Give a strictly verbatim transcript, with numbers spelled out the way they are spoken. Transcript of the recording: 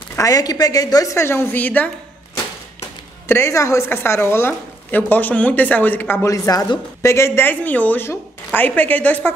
Aí aqui peguei dois feijão vida, três arroz caçarola. Eu gosto muito desse arroz aqui parbolizado. Peguei dez miojo. Aí peguei dois pacotes.